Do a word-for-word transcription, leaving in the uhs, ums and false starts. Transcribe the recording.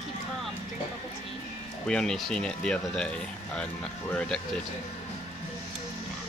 Keep calm, drink bubble tea. We only seen it the other day and we're addicted.